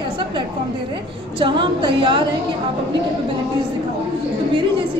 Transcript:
ऐसा प्लेटफॉर्म दे रहे हैं जहां हम तैयार हैं कि आप अपनी कैपेबिलिटीज़ दिखाओ। तो मेरी जैसी।